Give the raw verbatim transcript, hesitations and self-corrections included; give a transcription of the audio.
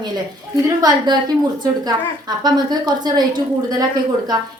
ഇതിലും വലുതാക്കി മുറിച്ചെടുക്കാം. അപ്പൊ നമുക്ക് കുറച്ച് റേറ്റ് കൂടുതലാക്കി കൊടുക്കാം.